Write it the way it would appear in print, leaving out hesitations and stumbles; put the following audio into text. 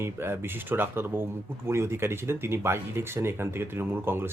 বিশিষ্ট ডাক্তারবাবু মুকুটমণি অধিকারী ছিলেন, তিনি বাই ইলেকশনে এখান থেকে তৃণমূল কংগ্রেস।